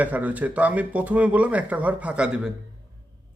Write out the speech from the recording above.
লেখা রয়েছে। তো আমি প্রথমে বললাম একটা ঘর ফাঁকা দিবেন।